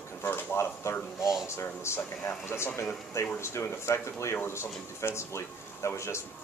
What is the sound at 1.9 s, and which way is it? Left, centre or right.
Speech, left.